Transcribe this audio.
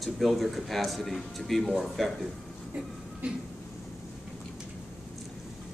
To build their capacity to be more effective.